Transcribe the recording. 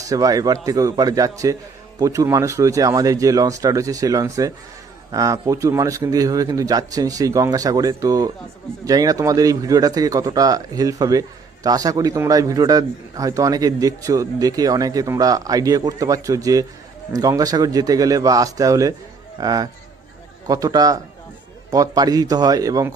আসছে বা এপার থেকে ওপারে যাচ্ছে। প্রচুর মানুষ রয়েছে। আমাদের যে লঞ্চটা রয়েছে সেই লঞ্চে প্রচুর মানুষ কিন্তু এইভাবে কিন্তু যাচ্ছেন সেই গঙ্গাসাগরে। তো জানি না তোমাদের এই ভিডিওটা থেকে কতটা হেল্প হবে। তো আশা করি তোমরা এই ভিডিওটা হয়তো অনেকে দেখছো, দেখে অনেকে তোমরা আইডিয়া করতে পারছো যে গঙ্গাসাগর যেতে গেলে বা আসতে হলে কতটা পথ পাড়ি দিতে হয় এবং।